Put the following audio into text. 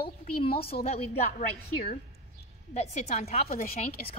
The muscle that we've got right here that sits on top of the shank is